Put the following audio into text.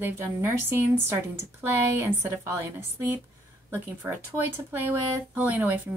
They've done nursing, starting to play instead of falling asleep, looking for a toy to play with, pulling away from